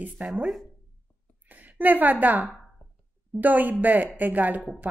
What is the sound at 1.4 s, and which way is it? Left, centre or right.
A woman's voice, right.